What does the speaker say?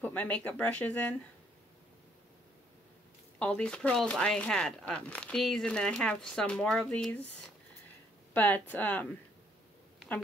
Put my makeup brushes in. All these pearls I had, these, and then I have some more of these. But I'm